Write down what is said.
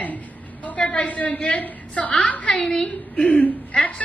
Hope everybody's doing good. So I'm painting, actually.